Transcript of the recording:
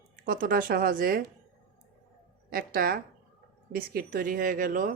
কতটা সহজে একটা বিস্কিট তৈরি হয়ে গেল।